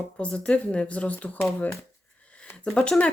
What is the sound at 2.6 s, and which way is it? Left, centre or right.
Speech, centre.